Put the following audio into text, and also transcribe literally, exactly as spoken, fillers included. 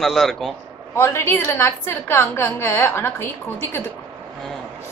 நல்லா இருக்கும். ஆல்ரெடி இதுல நட்ஸ் இருக்கு அங்க அங்க, ஆனா கை கொதிக்குது. ம்.